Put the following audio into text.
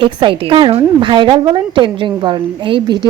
Excited, কারণ viral বলেন, trending বলেন, এই ভিডিও।